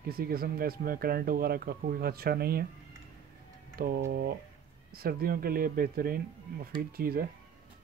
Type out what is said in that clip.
किसी किस्म का इसमें करंट वगैरह का कोई ख़दशा नहीं है। तो सर्दियों के लिए बेहतरीन मुफीद चीज़ है।